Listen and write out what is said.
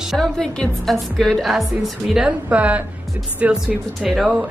I don't think it's as good as in Sweden, but it's still sweet potato.